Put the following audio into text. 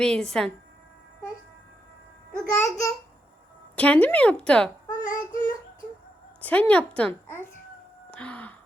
Bebeğin sen? Bu geldi. Kendi mi yaptı? Ben yaptım. Sen yaptın. Evet.